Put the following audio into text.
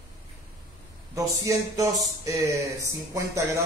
250 grados.